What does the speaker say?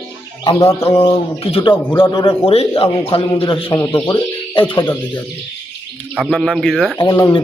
আমরা তো কিছুটা ঘোরাটোরা করে এবং কালী মন্দির এসে সমাপ্ত করে এই 6টার দিকে আর কি। আপনার নাম কি দাদা? আমার নাম।